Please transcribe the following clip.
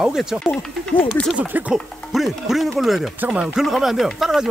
나오겠죠. 우와, 미쳤어. 개커. 브리는 걸로 해야 돼요. 잠깐만, 글로 가면 안 돼요. 따라가지.